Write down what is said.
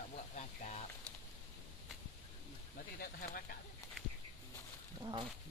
Buat perangkap. Berarti kita tahan perangkap tu.